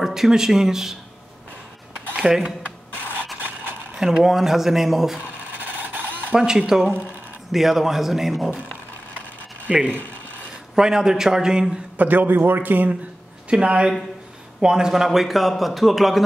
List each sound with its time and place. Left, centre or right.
0.0 s speech: centre
2.3 s speech: centre
3.9 s speech: centre
5.6 s printer: right
6.3 s a man's voice: centre
9.7 s speech: centre
12.0 s a man's voice: right
13.5 s a man's voice: right; by 16.3 s centre